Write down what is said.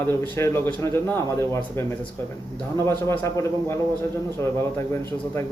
আমাদের অফিসের লোকেশনের জন্য আমাদের হোয়াটসঅ্যাপে মেসেজ করবেন। ধন্যবাদ সবার সাপোর্ট এবং ভালোবাসার জন্য। সবাই ভালো থাকবেন, সুস্থ থাকবেন।